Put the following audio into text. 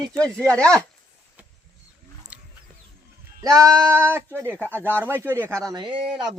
ચો છે યાર? લા, ચો દેખા? આ ઝાડમાં ચો દેખાતા નહીં. આ.